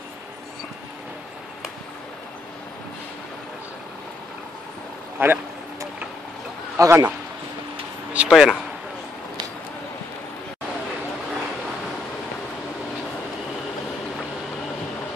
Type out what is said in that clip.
あれ、あかんな。失敗やな。